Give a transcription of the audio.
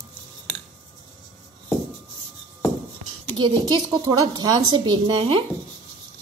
ये देखिए, इसको थोड़ा ध्यान से बेलना है।